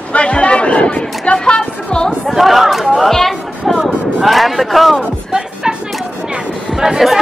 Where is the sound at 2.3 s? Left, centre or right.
Centre.